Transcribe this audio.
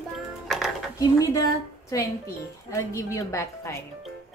Give me the 20. I'll give you back 5.